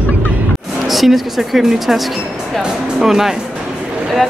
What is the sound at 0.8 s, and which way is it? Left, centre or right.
Speech, centre.